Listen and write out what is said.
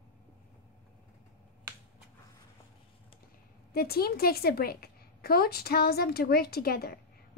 The team takes a break. Coach tells them to work together.